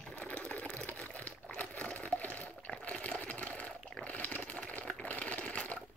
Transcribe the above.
(no speech)